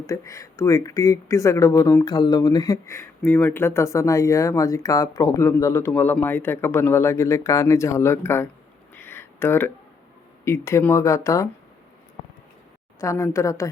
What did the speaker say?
तू एकटी एकटी सगळं बनवून खाल्लं म्हणे. मी म्हटलं तसं नाही आहे, माझी काय प्रॉब्लेम झालं तुम्हाला माहीत आहे का, बनवायला गेले का आणि झालं काय. तर इथे मग आता त्यानंतर आता.